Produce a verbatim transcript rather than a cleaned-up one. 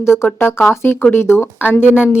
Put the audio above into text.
ಕೊಟ್ಟ ಕಾಫಿ ಕುಡಿದು ಅಂದಿನ.